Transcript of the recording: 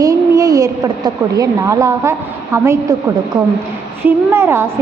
மேன்மையை ஏற்படுத்தக்கூடிய நாளாக அமைத்து கொடுக்கும். சிம்ம ராசி.